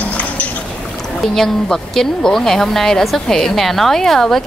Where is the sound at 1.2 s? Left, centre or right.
Centre.